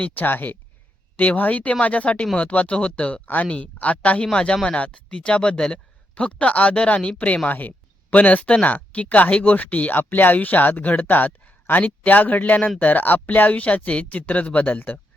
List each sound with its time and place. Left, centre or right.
0.2 s speech: left
1.4 s speech: left
4.3 s speech: centre
7.4 s speech: left